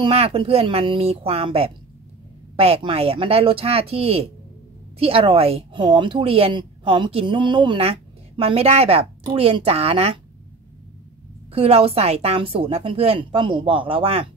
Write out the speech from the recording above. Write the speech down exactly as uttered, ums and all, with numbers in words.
มากเพื่อนๆมันมีความแบบ แปลกใหม่อ่ะมันได้รสชาติที่ ที่อร่อยหอมทุเรียนหอมกลิ่นนุ่มๆนะมันไม่ได้แบบทุเรียนจ๋านะ คือเราใส่ตามสูตรนะเพื่อนๆป้าหมูบอกแล้วว่า